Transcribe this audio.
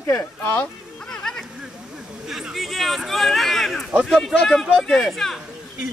Ah. Oscar, mtoke, mtoke.